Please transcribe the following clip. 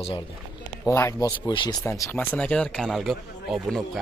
Bozorda. Like bosib qo'yish esdan chiqmasin akalar, kanalga obuna bo'lib.